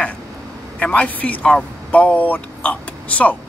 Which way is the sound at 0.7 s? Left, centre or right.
Centre.